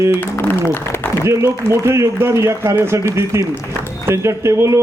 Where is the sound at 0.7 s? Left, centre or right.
Left.